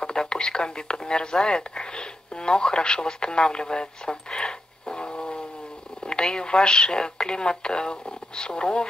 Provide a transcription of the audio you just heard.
Когда пусть камбий подмерзает, но хорошо восстанавливается. Да и ваш климат суров.